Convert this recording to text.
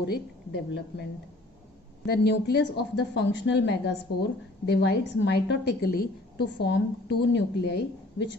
Development. The nucleus of the functional megaspore divides mitotically to form two nuclei which